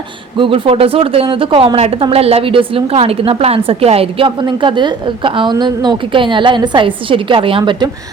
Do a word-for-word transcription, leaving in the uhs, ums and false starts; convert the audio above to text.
Google photos കൊടുത്തിരിക്കുന്നത് common ആയിട്ട് നമ്മൾ എല്ലാ വീഡിയോസിലും കാണിക്കുന്ന പ്ലാന്റ്സ് ഒക്കെ ആയിരിക്കും. അപ്പോൾ നിങ്ങൾക്കത് ഒന്ന് നോക്കിക്കഴിഞ്ഞാൽ അതിന്റെ സൈസ് ശരിക്കും അറിയാൻ പറ്റും.